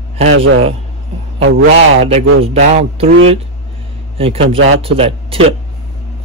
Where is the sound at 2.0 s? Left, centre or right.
Centre.